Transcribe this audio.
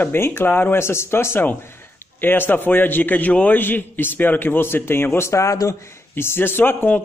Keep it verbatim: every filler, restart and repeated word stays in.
Bem claro essa situação. Esta foi a dica de hoje, espero que você tenha gostado. E se a sua conta